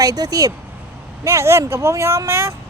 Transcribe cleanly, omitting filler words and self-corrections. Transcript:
ไปตัวทีบ แม่เอิ้นกับบ่ยอมมา